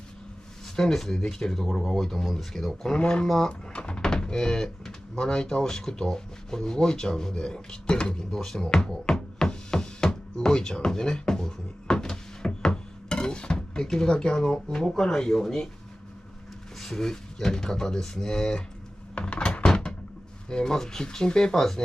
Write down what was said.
ステンレスでできているところが多いと思うんですけど、このまんま、まな板を敷くとこれ動いちゃうので、切ってる時にどうしてもこう動いちゃうのでね、こういうふうにできるだけ動かないようにするやり方ですね。まずキッチンペーパーですね。